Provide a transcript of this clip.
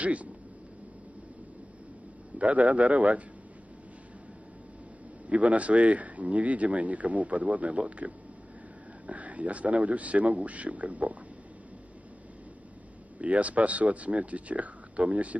Жизнь. Да-да, даровать. Ибо на своей невидимой никому подводной лодке я становлюсь всемогущим, как Бог. Я спасу от смерти тех, кто мне